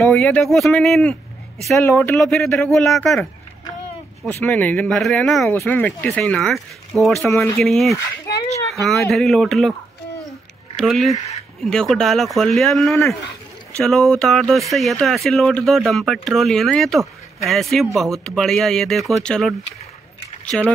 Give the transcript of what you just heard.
तो ये देखो उसमें नहीं, इसे लौट लो फिर इधर को लाकर, उसमें नहीं भर रहे ना, उसमें मिट्टी सही ना है वो और सामान के लिए। हाँ इधर ही लौट लो। ट्रॉली देखो डाला खोल लिया उन्होंने, चलो उतार दो इससे। ये तो ऐसे लौट दो, डंपर ट्रॉली है ना ये तो ऐसी बहुत बढ़िया। ये देखो चलो चलो।